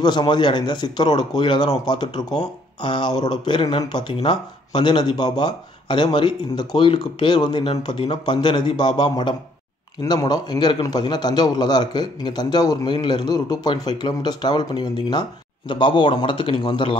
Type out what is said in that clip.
சமாதி அடைந்த சித்தரோட கோயிலை தான் நம்ம பார்த்துட்ருக்கோம். அவரோட பேர் என்னன்னு பார்த்தீங்கன்னா பஞ்சநதி பாபா. அதே மாதிரி இந்த கோயிலுக்கு பேர் வந்து என்னன்னு பார்த்தீங்கன்னா பஞ்சநதி பாபா மடம். இந்த மடம் எங்கே இருக்குன்னு பார்த்தீங்கன்னா தஞ்சாவூரில் தான் இருக்குது. நீங்கள் தஞ்சாவூர் மெயின்லேருந்து ஒரு 2.5 கிலோமீட்டர்ஸ் ட்ராவல் பண்ணி வந்தீங்கன்னா இந்த பாபாவோட மடத்துக்கு நீங்கள் வந்துடலாம்.